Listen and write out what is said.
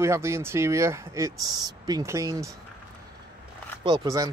We have the interior. It's been cleaned, well presented.